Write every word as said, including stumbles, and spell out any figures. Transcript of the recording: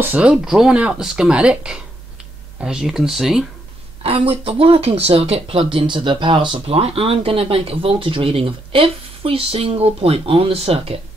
Also drawn out the schematic, as you can see, and with the working circuit plugged into the power supply, I'm gonna make a voltage reading of every single point on the circuit.